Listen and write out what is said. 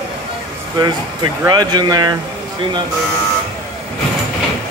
There's The Grudge in there. Seen that movie.